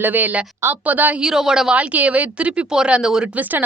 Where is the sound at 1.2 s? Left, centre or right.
Centre.